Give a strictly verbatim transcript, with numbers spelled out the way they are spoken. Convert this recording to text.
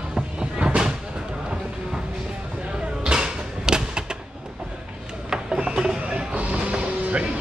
Ready?